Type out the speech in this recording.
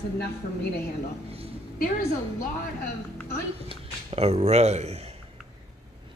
Enough for me to handle. There is a lot of All right.